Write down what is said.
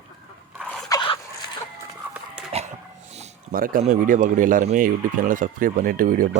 மறக்காமல் வீடியோ பார்க்கக்கூடிய எல்லாருமே யூடியூப் சேனலை சப்ஸ்கிரைப் பண்ணிவிட்டு வீடியோ.